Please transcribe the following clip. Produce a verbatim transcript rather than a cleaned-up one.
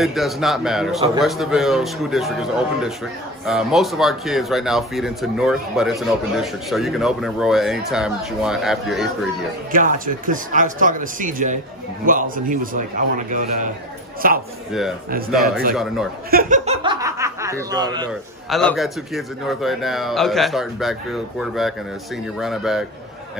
It does not matter. So Westerville School District is an open district. Uh, most of our kids right now feed into North, but it's an open district. So you can open enroll at any time that you want after your eighth grade year. Gotcha. Because I was talking to C J mm-hmm. Wells, and he was like, I want to go to South. Yeah. No, he's like, going to North. He's going to North. I love I've got two kids at North right now. Okay. Uh, starting backfield quarterback and a senior running back.